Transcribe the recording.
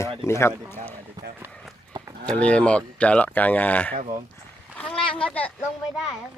นี่ครับ สวัสดีครับสวัสดีครับ ทะเลหมอกจาเลาะกางา ครับผม ข้างล่างก็จะลงไปได้ครับ